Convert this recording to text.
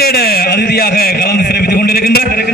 அதிதியாக கலந்து சிறப்பித்துக் கொண்டிருக்கின்ற.